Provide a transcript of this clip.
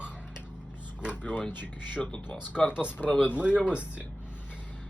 Скорпіончики, що тут у нас? Карта справедливості.